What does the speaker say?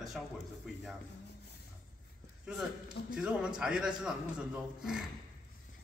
效果也是不一样的。就是其实我们茶叶在生长过程中。